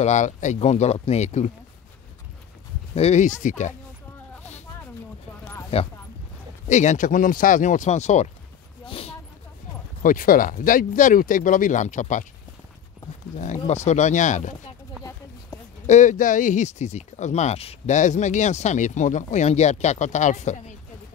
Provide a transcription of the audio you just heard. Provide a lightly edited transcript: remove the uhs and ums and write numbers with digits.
Föláll egy gondolat nélkül. Ő hisztike. Ja. Igen, csak mondom 180-szor. Hogy föláll. De derültékből a villámcsapás. Megbaszod anyád. De hisztizik, az más. De ez meg ilyen szemét módon olyan gyertyákat áll föl.